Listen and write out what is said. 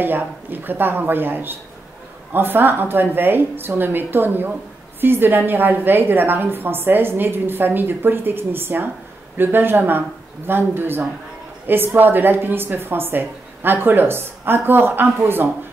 Il prépare un voyage. Enfin, Antoine Veil, surnommé Tonio, fils de l'amiral Veil de la marine française, né d'une famille de polytechniciens, le Benjamin, 22 ans, espoir de l'alpinisme français, un colosse, un corps imposant,